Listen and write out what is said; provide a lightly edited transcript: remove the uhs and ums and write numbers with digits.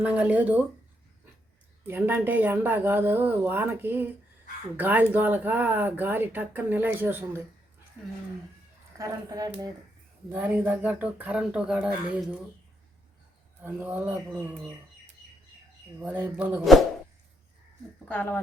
లేదు. ఎండ అంటే ఎండ కాదు, వానకి గాలి దోలక గాలి టక్కన నిలేసేస్తుంది. కరెంట్ కూడా లేదు. దానికి తగ్గట్టు కరెంటు కూడా లేదు. అందువల్ల ఇప్పుడు భలే ఇబ్బందిగా ఉంది. ఉప్పు కాలువ.